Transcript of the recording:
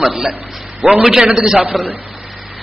வரல, உன் வீட்டுல என்னத்துக்கு சாப்பிடுறது?